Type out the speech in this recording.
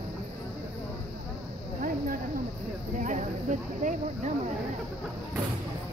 I didn't not got home at 6 today, but they weren't done when I left.